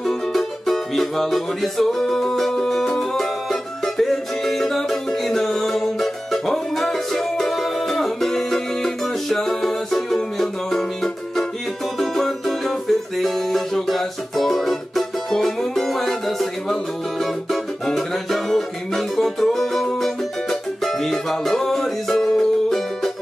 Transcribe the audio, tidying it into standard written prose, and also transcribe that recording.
Me valorizou. Perdida porque não honraste um homem, manchaste o meu nome, e tudo quanto lhe ofertei jogaste fora, como moeda sem valor. Um grande amor que me encontrou, me valorizou.